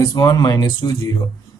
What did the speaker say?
1 -2 0।